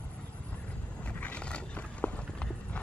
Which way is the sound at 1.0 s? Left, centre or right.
Left.